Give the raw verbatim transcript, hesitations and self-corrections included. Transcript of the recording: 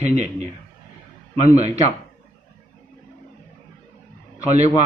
Tenet เนี่ย มันเหมือนกับ เขาเรียกว่า